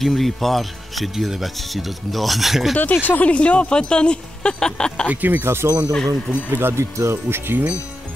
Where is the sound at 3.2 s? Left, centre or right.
Left.